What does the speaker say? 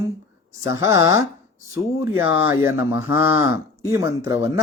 ಸಹ ಸೂರ್ಯಾಯ ನಮಃ ಈ ಮಂತ್ರವನ್ನು.